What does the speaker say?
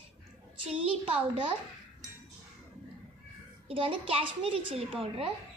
Chilli powder, இது வந்து Kashmiri chilli powder.